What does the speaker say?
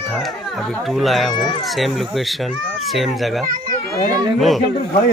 था, अभी टूल आया हूँ, same location same जगह।